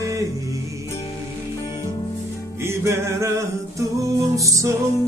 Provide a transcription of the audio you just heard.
Libera a tua unção.